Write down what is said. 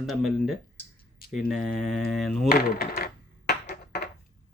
ml പിന്നെ 100 ബോട്ടിൽ.